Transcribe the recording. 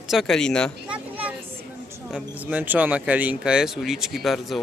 Co, Kalina? Zmęczona Kalinka jest, uliczki bardzo.